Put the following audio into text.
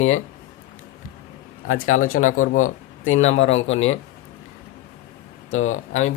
নিয়ে। আজকে আলোচনা করব 3 নম্বর অঙ্ক নিয়ে। তো আমি